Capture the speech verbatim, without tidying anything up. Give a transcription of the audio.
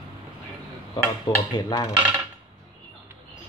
ก็ตัวเพจล่างเลย